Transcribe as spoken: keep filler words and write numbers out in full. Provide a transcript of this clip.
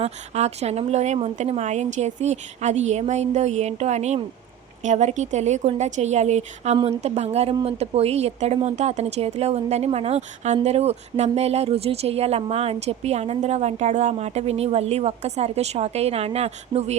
ఆ క్షణంలోనే ముంతని మాయం చేసి అది ఏమైందో ఏంటో అని ఎవరికీ తెలియకుండా చెయ్యాలి. ఆ ముంత బంగారం ముంత పోయి ఇత్తడి ముంత అతని చేతిలో ఉందని మనం అందరూ నమ్మేలా రుజువు చెయ్యాలమ్మా అని చెప్పి ఆనందరావు అంటాడు. ఆ మాట విని వల్లి ఒక్కసారిగా షాక్ అయ్యి, నాన్న నువ్వు.